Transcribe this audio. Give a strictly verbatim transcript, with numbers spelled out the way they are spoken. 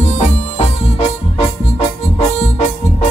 (no speech)